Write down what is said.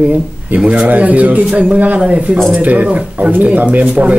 Bien. Y muy agradecido. Y al chiquito, y muy agradecido de todo. A usted también por